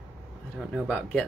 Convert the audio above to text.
I don't know about getting